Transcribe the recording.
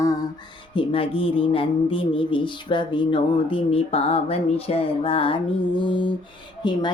Himagiri Nandini Vishwa Vinodini Pavani sherwani. Hima.